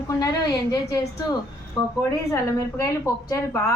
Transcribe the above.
అనుకున్నారు. ఎంజాయ్ చేస్తూ పకోడీ, చల్లమిరపకాయలు, పప్పుచారు బాగా.